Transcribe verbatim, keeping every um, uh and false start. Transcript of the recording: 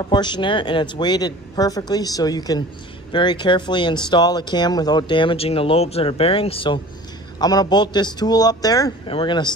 Portion there, and it's weighted perfectly so you can very carefully install the cam without damaging the lobes that are bearings. So I'm gonna bolt this tool up there and we're gonna